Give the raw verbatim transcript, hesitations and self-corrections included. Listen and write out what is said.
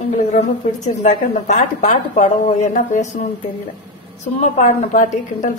உங்களுக்கு ரொம்ப பிடிச்சிருந்தாக்க இந்த பாட்டி பாட்டு பாடவும் என்ன பேசணும்னு தெரியல, சும்மா பாடின பாட்டி கிண்டல்.